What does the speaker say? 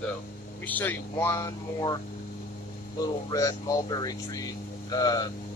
Though. Let me show you one more little red mulberry tree.